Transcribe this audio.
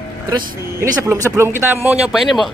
Terus ini sebelum kita mau nyoba ini, Mbok,